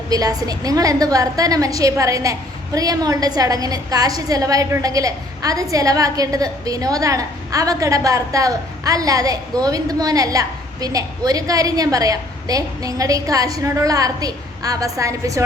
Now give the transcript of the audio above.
വിലാസിനി, നിങ്ങൾ എന്ത് വർത്താനം മനുഷ്യയി പറയുന്നേ? പ്രിയമോളുടെ ചടങ്ങിന് കാശ് ചെലവായിട്ടുണ്ടെങ്കിൽ അത് ചെലവാക്കേണ്ടത് വിനോദാണ്, അവക്കടെ ഭർത്താവ്, അല്ലാതെ ഗോവിന്ദ് മോനല്ല. പിന്നെ ഒരു കാര്യം ഞാൻ പറയാം, ദേ നിങ്ങളുടെ ഈ കാശിനോടുള്ള ആർത്തി അവസാനിപ്പിച്ചോ.